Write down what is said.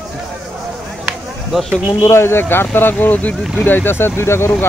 দর্শক বন্ধুরা, এই যে গাড়তারা গরু দুইটা আইতাছে, দুইটা গরু।